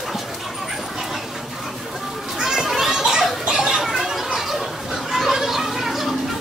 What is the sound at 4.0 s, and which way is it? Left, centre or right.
Children playing, centre.